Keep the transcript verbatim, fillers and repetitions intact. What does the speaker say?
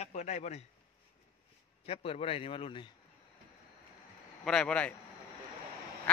เปิดได้บ่นี่ แค่เปิดบ่ได้นี่ว่ารุ่นนี่ บ่ได้บ่ได้